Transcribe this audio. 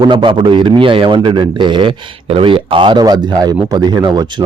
ఉన్నప్పుడు అప్పుడు యిర్మీయా ఏమంటాడంటే 26వ అధ్యాయము 15వ వచనం.